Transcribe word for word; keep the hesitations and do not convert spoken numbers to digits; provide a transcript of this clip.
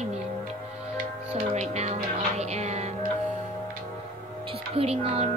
So right now I am just putting on.